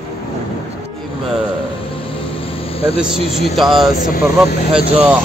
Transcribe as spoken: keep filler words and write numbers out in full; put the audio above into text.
هذا ال sujet تاع سب الرب حاجة.